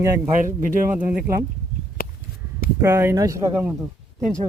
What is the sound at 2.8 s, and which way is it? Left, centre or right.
Speech, right.